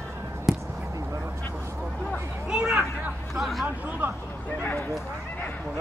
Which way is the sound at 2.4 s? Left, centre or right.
Centre.